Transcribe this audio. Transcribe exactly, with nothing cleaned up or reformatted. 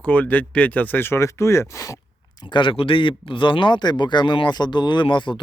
Коль, дядь Петя цей, що рихтує, каже, куди її загнати, бо, каже, ми масло долили, масло.